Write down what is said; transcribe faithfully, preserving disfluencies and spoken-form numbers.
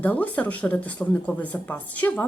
Вдалося розширити словниковий запас, чи вам